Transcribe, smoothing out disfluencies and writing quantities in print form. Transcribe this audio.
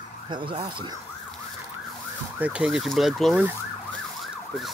That was awesome. That can't get your blood flowing. But